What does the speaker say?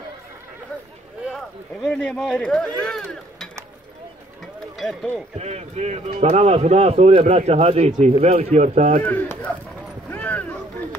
Vrni je Mahiri. E tu. Sa nama su danas ovdje braća Hadžići, veliki ortaci.